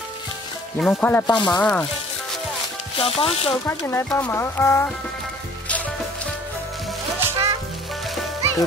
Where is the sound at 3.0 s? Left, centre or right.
Left.